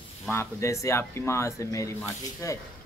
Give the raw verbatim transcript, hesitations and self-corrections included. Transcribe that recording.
माँ को जैसे आपकी माँ वैसे मेरी माँ, ठीक है।